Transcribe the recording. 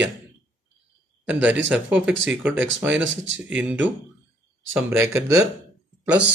N. And that is f of x equal to x minus h into some bracket there plus.